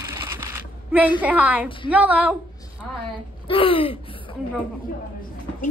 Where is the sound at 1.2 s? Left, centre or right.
Centre.